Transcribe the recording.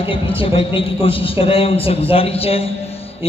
के पीछे बैठने की कोशिश कर रहे हैं, उनसे गुजारिश है।